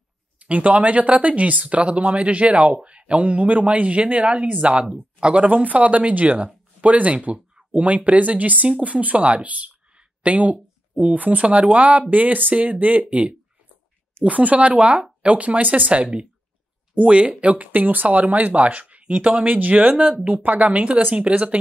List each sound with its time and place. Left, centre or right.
0.4 s speech: right
3.7 s speech: right
5.5 s speech: right
9.9 s a sound: right
11.4 s speech: right
12.1 s speech: right
13.1 s speech: right
19.0 s speech: right
19.3 s speech: right
19.9 s speech: right
20.2 s speech: right
21.1 s speech: right